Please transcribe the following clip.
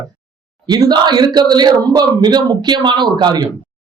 இதுதான் இருக்கிறதுலயே ரொம்ப மிக முக்கியமான ஒரு காரியம்.